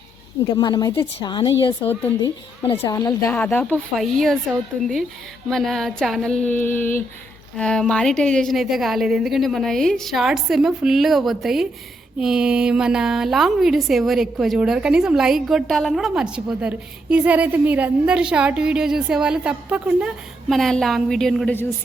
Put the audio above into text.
ఇంకా మనమైతే చాలా ఇయర్స్ అవుతుంది మన ఛానల్, దాదాపు 5 ఇయర్స్ అవుతుంది మన ఛానల్ మానిటైజేషన్ అయితే కాలేదు. ఎందుకంటే మన షార్ట్స్ ఏమో ఫుల్గా పోతాయి, ఈ మన లాంగ్ వీడియోస్ ఎవరు ఎక్కువ చూడరు, కనీసం లైక్ కొట్టాలని కూడా మర్చిపోతారు. ఈసారి అయితే మీరందరూ షార్ట్ వీడియో చూసేవాళ్ళు తప్పకుండా మన లాంగ్ వీడియోని కూడా చూసి.